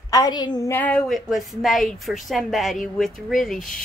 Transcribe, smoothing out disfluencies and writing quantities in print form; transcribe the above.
I didn't know it was made for somebody with really